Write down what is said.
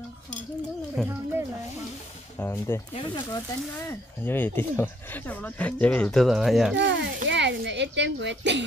À đây. Nhớ gì tí thôi. Nhớ gì thôi rồi nha. Yeah, nó ít tiền của.